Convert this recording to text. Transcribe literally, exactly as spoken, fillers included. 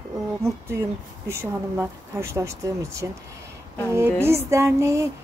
E, mutluyum Büşra Hanım'la karşılaştığım için. Ben de. Biz Derneği.